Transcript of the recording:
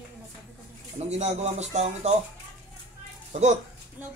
Anong ginagawa mo sa taong ito? Sagot! No.